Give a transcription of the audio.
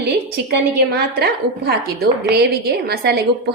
ಇಲ್ಲಿ ಚಿಕನಿಗೆ ಮಾತ್ರ ಉಪ್ಪು ಹಾಕಿದ್ದು, ಗ್ರೇವಿಗೆ ಮಸಾಲೆಗೆ ಉಪ್ಪು.